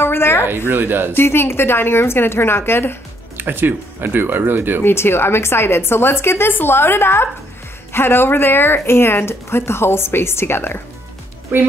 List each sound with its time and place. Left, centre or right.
0.0 s speech: left
0.7 s speech: right
1.1 s speech: left
3.3 s speech: right
4.8 s speech: left
11.5 s speech: right